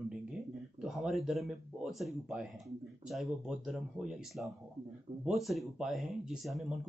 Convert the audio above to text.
ढूंढेंगे तो हमारे धर्म में बहुत सारे उपाय हैं, चाहे वो बौद्ध धर्म हो या इस्लाम हो, बहुत सारे उपाय हैं जिससे हमें मन को।